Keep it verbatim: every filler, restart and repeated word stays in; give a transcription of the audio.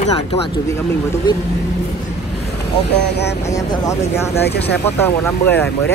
Giản các bạn chuẩn bị cho mình với tô vít. Ok anh em, anh em theo dõi mình nhá. Đây chiếc xe Porter một năm mươi này mới.